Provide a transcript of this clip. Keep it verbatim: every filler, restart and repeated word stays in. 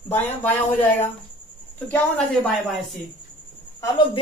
बायां बायां हो जाएगा। तो क्या होना चाहिए बाएं बाएं से? आप लोग।